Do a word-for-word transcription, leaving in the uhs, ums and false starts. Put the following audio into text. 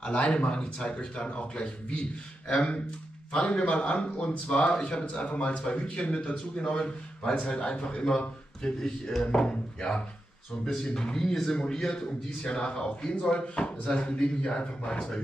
Alleine machen. Ich zeige euch dann auch gleich wie. Ähm, fangen wir mal an und zwar, ich habe jetzt einfach mal zwei Hütchen mit dazu genommen, weil es halt einfach immer, finde ich, ähm, ja, so ein bisschen die Linie simuliert, um die es ja nachher auch gehen soll. Das heißt, wir legen hier einfach mal zwei